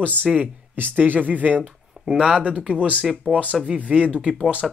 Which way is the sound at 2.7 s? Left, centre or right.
Right.